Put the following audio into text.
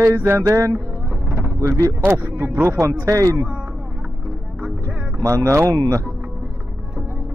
And then we'll be off to Bloemfontein, Mangaung.